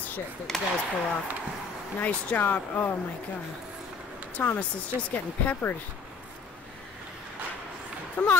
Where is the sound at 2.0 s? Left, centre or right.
Left.